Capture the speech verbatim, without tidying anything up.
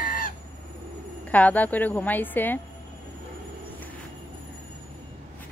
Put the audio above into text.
খাওয়া দাওয়া করে ঘুমাইছে।